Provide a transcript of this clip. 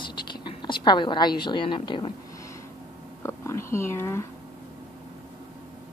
That you can. That's probably what I usually end up doing. Put one here.